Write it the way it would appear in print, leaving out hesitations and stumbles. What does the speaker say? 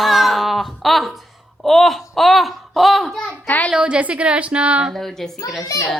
ઓહ ઓહ ઓહ ઓહ, hello, જય Shri Krishna. Hello, જય શ્રી કૃષ્ણ.